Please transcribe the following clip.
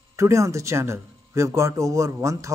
Today on the channel, we have got over 1000